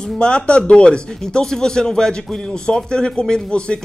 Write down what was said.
Matadores. Então, se você não vai adquirir um software, eu recomendo você